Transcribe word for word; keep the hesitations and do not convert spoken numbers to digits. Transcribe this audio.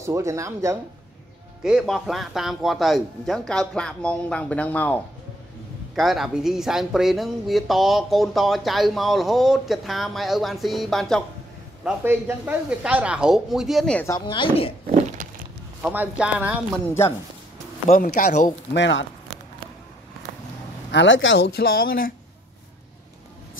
ស្រួលចំណាំអញ្ចឹងគេបោះផ្លាកតាមគាត់ទៅអញ្ចឹងកើតផ្លាកម៉ងតាំងពីហ្នឹងមកកើតអាពិធីសែនព្រេនហ្នឹងវាតកូនតចៅមករហូតគិតថាម៉ែឪបានស៊ីបានចុកដល់ពេលអញ្ចឹងទៅវាកើតអារោគមួយទៀតនេះសប្ថ្ងៃនេះខំឲ្យពិចារណាមិនអញ្ចឹងបើមិនកើតរោគមែនអត់ឥឡូវកើតរោគឆ្លងណា។